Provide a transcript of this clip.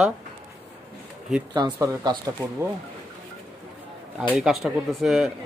Hit ট্রান্সফারের কাজটা করব। আর এই কাজটা করতেছে।